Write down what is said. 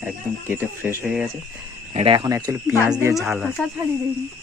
একদম কেটে ফ্রেশ হয়ে গেছে। এটা এখন অ্যাকচুয়ালি পেঁয়াজ দিয়ে ঝাল হয়। খোসা ছাড়িয়ে দিইনি।